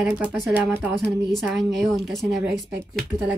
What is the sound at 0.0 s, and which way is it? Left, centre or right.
Speech, centre.